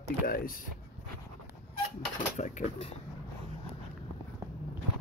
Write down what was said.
You guys, let's see if I could.